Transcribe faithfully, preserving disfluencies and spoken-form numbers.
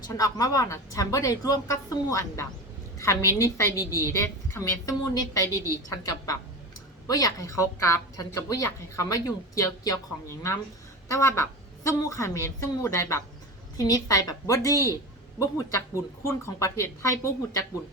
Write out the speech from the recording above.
ฉันออกมาเว้าน่ะ ฉันบ่ได้ร่วมกับซุหมู่อันแบบเขมรนิสัยดีๆเด้ เขมรซุหมู่นิสัยดีๆ ฉันก็แบบ บ่อยากให้เขากลับ ฉันก็บ่อยากให้เขามายุ่งเกี่ยวเกี่ยวข้องหยังนำ แต่ว่าแบบซุหมู่เขมรซุหมู่ใดแบบที่นิสัยแบบบ่ดี บ่ฮู้จักบุญคุณของประเทศไทย บ่ฮู้จักบุญ